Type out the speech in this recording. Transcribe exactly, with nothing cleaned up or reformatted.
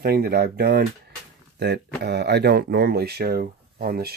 Thing that I've done that uh, I don't normally show on the show.